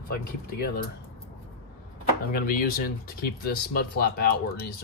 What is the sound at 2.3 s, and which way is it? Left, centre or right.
Speech, left.